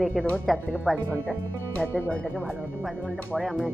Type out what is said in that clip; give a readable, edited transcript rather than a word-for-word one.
রেখে দেবো 4 থেকে 5 ঘন্টা, যাতে জলটাকে ভালো হতে। 5 ঘন্টা পরে আমি।